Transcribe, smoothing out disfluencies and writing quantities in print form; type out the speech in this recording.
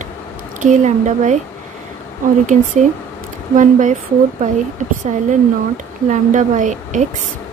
K lambda by, or you can say 1 by 4 pi epsilon naught lambda by x.